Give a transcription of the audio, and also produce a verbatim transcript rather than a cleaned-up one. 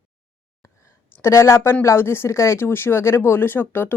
तर याला आपण ब्लाऊज इस्त्री करायची उशी वगैरे बोलू शकतो.